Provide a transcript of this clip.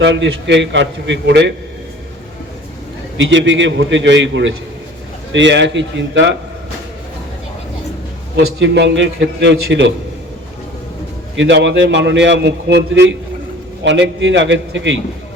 লিস্টকে কারচুপি করে বিজেপিকে ভোটে জয়ী করেছে। সেই একই চিন্তা পশ্চিমবঙ্গের ক্ষেত্রেও ছিল, কিন্তু আমাদের মাননীয় মুখ্যমন্ত্রী অনেক দিন আগের থেকেই।